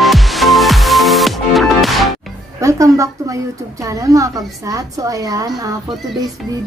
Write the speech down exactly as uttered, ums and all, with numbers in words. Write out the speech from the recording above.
Welcome back to my YouTube channel, mga kabsat. So ayan, uh, for today's video,